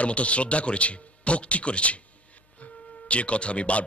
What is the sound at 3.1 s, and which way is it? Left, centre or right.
Speech, left.